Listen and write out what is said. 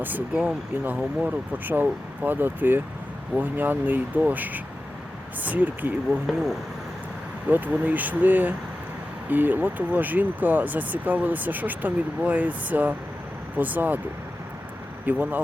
Содом і на Гомору почав падати вогняний дощ, сірки і вогню. І от вони йшли, і Лотова жінка зацікавилася, що ж там відбувається позаду. І вона